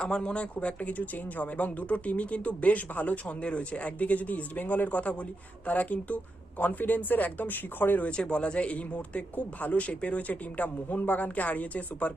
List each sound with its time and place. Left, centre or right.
0.0 s speech: centre; by 8.0 s left
8.0 s speech: centre